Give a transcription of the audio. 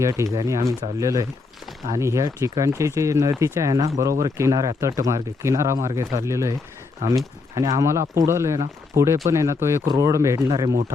या ठिकाणी आम्ही चाललेलो आहे आणि ह्या ठिकाणचे जे नदीच्या आहे ना बरोबर किनाऱ्या तटमार्गे किनारामार्गे चाललेलो आहे आम्ही. आणि आम्हाला पुढं आहे ना, पुढे पण आहे ना तो एक रोड भेटणार आहे मोठा.